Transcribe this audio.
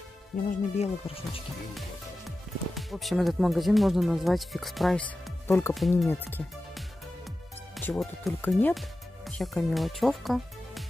Мне нужны белые горшочки. В общем, этот магазин можно назвать Fix Price, только по-немецки. Чего тут только нет. Всякая мелочевка.